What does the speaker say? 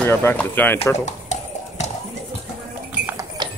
We are back at the giant turtle.